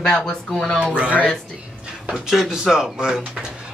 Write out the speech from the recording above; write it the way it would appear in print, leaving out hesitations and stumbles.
About what's going on with Drastic. But check this out, man.